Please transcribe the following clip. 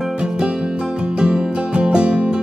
(no speech)